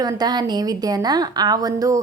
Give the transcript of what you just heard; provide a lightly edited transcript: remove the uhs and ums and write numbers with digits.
ಇರುವಂತಹ ನೈವೇದ್ಯನ ಆ ಒಂದು.